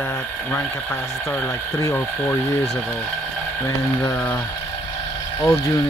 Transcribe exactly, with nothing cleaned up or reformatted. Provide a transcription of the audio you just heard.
That run capacitor like three or four years ago when the old unit.